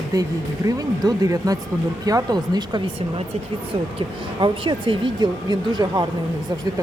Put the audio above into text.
9 гривень до 19.05, знижка 18%. А взагалі цей відділ, він дуже гарний у них завжди.